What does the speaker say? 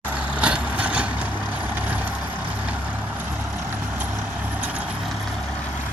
(no speech)